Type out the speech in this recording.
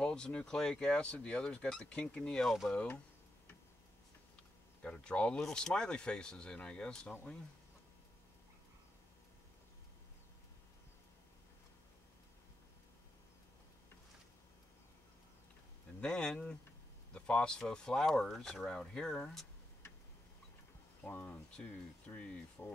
Holds the nucleic acid, the other's got the kink in the elbow. Got to draw little smiley faces in, I guess, don't we? And then the phosphoflowers are out here. 1, 2, 3, 4.